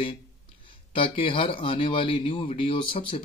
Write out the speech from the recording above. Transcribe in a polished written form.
ताकि हर आने वाली न्यू वीडियो सबसे।